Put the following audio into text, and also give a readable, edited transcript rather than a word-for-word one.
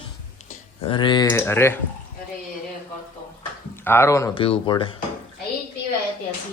અરે અરે. અરે રે કરતો. આરો નું પીવું પડે. એ જ પીવાય અત્યારે.